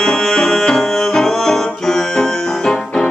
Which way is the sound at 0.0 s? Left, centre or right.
Centre.